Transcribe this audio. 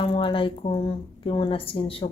আসসালামু আলাইকুম, কেমন আছেন?